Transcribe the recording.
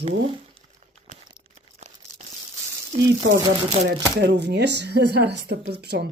I poza buteleczkę również. Zaraz to posprzątam.